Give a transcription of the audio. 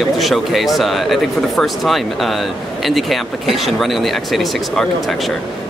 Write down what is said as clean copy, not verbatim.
Able to showcase, I think for the first time, NDK application running on the x86 architecture.